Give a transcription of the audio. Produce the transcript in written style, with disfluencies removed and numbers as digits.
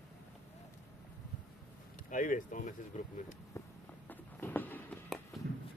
आई भेजता हूँ message group में।